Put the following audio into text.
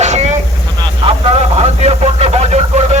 আপনারা ভারতীয় পণ্য বর্জন করবেন।